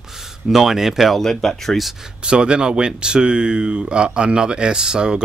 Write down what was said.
9 amp hour lead batteries. So then I went to another S. So I